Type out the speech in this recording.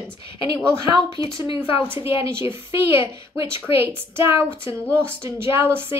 And it will help you to move out of the energy of fear, which creates doubt and lust and jealousy.